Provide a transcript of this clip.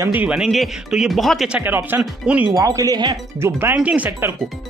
MD भी बनेंगे। तो ये बहुत ही अच्छा करियर ऑप्शन उन युवाओं के लिए है जो बैंकिंग सेक्टर को।